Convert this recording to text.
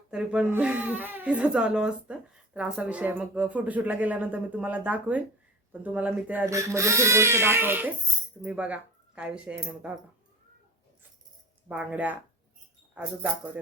तरी पण इथं चालू असतं. तर असा विषय आहे. मग फोटोशूटला गेल्यानंतर मी तुम्हाला दाखवेन, पण तुम्हाला मी त्या आधी एक मजेशीर गोष्ट दाखवते, तुम्ही बघा काय विषय आहे नेमका. का बांगड्या अजून दाखवते.